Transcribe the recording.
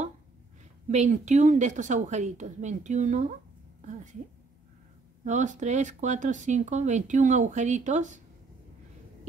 21 de estos agujeritos, 21, así, 2, 3, 4, 5, 21 agujeritos.